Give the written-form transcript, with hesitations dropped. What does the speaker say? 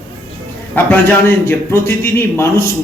আপনারা জানেন যে প্রতিদিনই মানুষ।